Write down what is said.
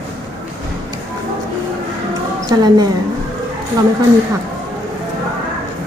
สะระแหน่ เราไม่ค่อยมีผัก